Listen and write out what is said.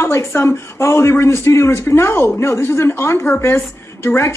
Like some, oh, they were in the studio and it was, no, this was an on purpose, direct.